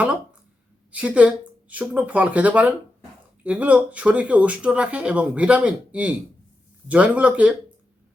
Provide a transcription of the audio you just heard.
ভালো। শীতে শুকনো ফল খেতে পারেন, এগুলো শরীরকে উষ্ণ রাখে এবং ভিটামিন ই জয়েন্টগুলোকে।